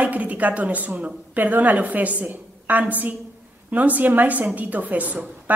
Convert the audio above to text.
Criticato nessuno, perdona le offese, anzi, non si è mai sentito offeso.